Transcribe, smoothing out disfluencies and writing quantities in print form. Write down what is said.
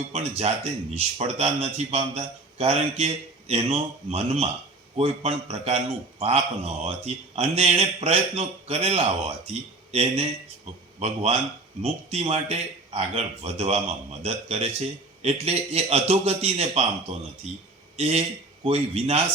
પણ જાતે નિષ્ફળતા નથી પામતા, કારણ કે એનો મનમાં કોઈ પણ પ્રકારનું પાપ ન હોવાથી અને એણે પ્રયત્નો કરેલા હોવાથી એને ભગવાન મુક્તિ માટે આગળ વધવામાં મદદ કરે છે. એટલે એ અધોગતિને પામતો નથી, એ કોઈ વિનાશ.